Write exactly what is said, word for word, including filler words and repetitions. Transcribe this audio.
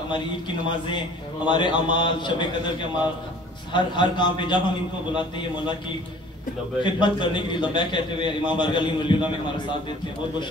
हमारी ईद की नमाजें, हमारे अमाल, शब कदर के अमाल, हर हर काम पे जब हम इनको बुलाते हैं, मौला की खिदमत करने के लिए लब्बैक कहते हुए इमाम बारगाह अली वलीउल्लाह में हमारा साथ देते हैं। बहुत बहुत।